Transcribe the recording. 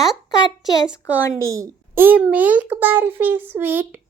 Cut చేసుకోండి. ఈ milk barfi sweet.